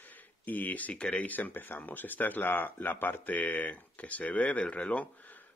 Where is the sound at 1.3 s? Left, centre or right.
Left.